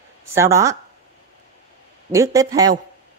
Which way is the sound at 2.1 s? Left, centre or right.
Centre.